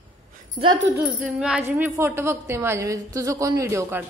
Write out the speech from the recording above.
जा तू तुझं, माझी मी फोटो बघते माझे, तुझं कोण व्हिडिओ काढ.